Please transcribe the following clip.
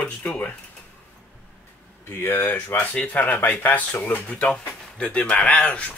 Pas du tout, hein. Puis je vais essayer de faire un bypass sur le bouton de démarrage.